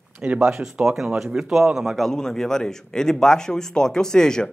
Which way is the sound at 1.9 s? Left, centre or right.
Centre.